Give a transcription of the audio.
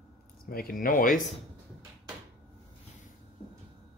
It's making noise.